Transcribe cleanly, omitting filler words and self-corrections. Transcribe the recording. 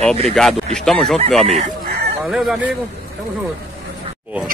Obrigado. Estamos juntos, meu amigo. Valeu, meu amigo. Tamo junto. Porra.